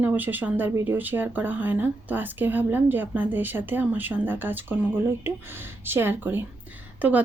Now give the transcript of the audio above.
অবশ্য সন্ধ্যার video share করা হয় না, তো আজকে ভাবলাম যে আপনাদের সাথে আমার সন্ধ্যার কাজকর্মগুলো একটু শেয়ার করি। তো।